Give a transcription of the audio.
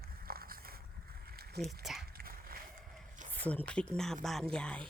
นี่จ้ะ สวนพริกหน้าบ้านยาย